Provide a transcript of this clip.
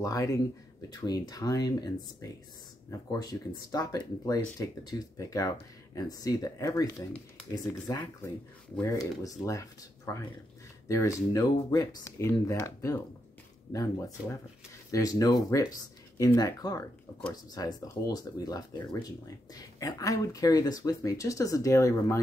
Gliding between time and space. Now, of course, you can stop it in place, take the toothpick out, and see that everything is exactly where it was left prior. There is no rips in that bill, none whatsoever. There's no rips in that card, of course, besides the holes that we left there originally. And I would carry this with me just as a daily reminder.